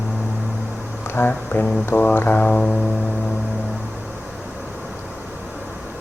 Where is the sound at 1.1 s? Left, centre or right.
Left.